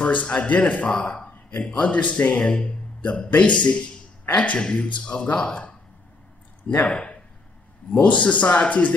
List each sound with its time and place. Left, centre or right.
0.0 s a man's voice: left
0.9 s speech: left
1.7 s a man's voice: left
4.6 s speech: left
6.7 s a man's voice: left